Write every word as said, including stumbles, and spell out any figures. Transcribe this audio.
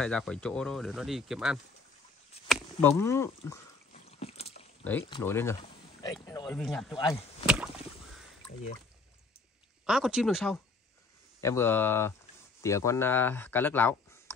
Ra khỏi chỗ đó để nó đi kiếm ăn. Bóng. Đấy, nổi lên rồi. Đấy, nổi bị nhặt chỗ anh. Cái gì? À, con chim đằng sau. Em vừa tỉa con uh, cá lóc láo.